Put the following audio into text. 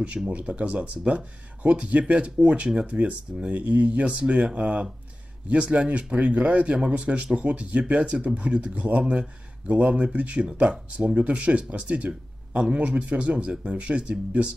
Случае может оказаться, да? Ход e5 очень ответственный, и если Аниш проиграет, я могу сказать, что ход e5 это будет главная причина. Так, слон бьет f6, простите. А, ну может быть ферзем взять на f6 и без.